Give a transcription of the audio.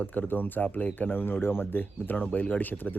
करतो तुमचा आपल्या एका नवीन व्हिडिओमध्ये. मित्रांनो, बैलगाडी क्षेत्रातील.